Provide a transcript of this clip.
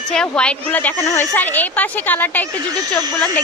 White গুলো দেখানো হয়েছে। আর এই পাশে কালারটা একটু যদি চোখ বুলান।